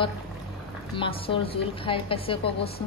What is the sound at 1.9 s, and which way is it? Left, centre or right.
Speech, centre.